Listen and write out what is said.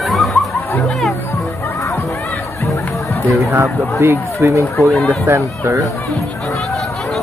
They have a big swimming pool in the center.